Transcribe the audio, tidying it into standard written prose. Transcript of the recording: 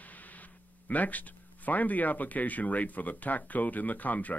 Next, find the application rate for the tack coat in the contract.